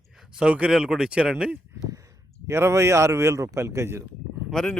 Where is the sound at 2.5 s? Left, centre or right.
Right.